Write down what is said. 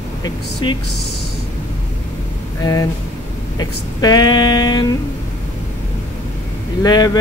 X6 and X10, 11.